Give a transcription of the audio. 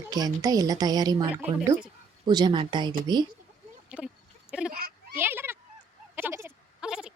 ಅಂತ ಎಲ್ಲ ತಯಾರಿ ಮಾಡಿಕೊಂಡು ಪೂಜೆ ಮಾಡ್ತಾ ಇದ್ದೀವಿ.